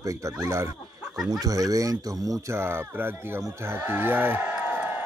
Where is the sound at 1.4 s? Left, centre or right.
Right.